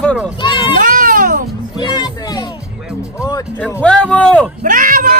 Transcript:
No. 7, 8. ¡El huevo! ¡Bravo!